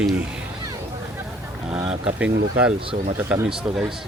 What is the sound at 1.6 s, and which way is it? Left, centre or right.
Speech, centre.